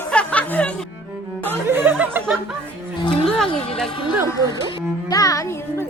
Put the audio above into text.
김도영이지. 나 김도영 보여줘? 나 아니, 윤도영.